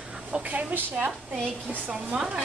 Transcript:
Okay, Michelle, thank you so much.